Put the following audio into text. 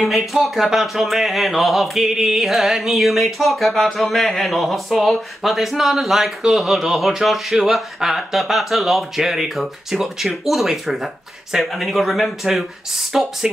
You may talk about your men of Gideon, you may talk about your men of Saul, but there's none like good old Joshua at the Battle of Jericho. So you've got the tune all the way through that. So, and then you've got to remember to stop singing.